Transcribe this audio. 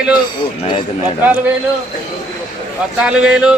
14,000, 14,000.